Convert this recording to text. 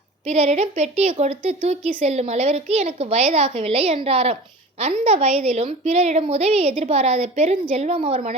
பிறரிடம் பெட்டியை கொடுத்து தூக்கி செல்லும் அளவிற்கு எனக்கு வயதாகவில்லை என்றாராம். அந்த வயதிலும் பிறரிடம் உதவி எதிர்பாராத பெருஞ்செல்வம் அவர்.